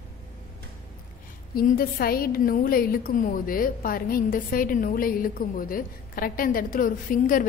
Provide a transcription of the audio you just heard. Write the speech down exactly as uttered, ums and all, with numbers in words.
இந்த சைடு நூலை இழுக்கும் போது பாருங்கள், இந்த சைடு நூலை இழுக்கும் போது கரெக்டாக இந்த இடத்துல ஒரு ஃபிங்கர்.